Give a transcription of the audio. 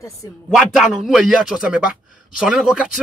Wada no na wayi akyerɛ sɛ meba sɔre no kɔka kyerɛ.